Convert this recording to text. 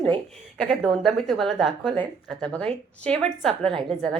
नाही, का काय दोनदा मी तुम्हाला दाखवलं आहे. आता बघा, हे शेवटचं आपलं राहिलं जरा.